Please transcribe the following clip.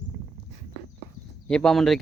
हे पहा मंडळी.